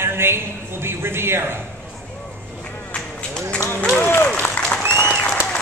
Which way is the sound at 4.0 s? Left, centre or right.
Left.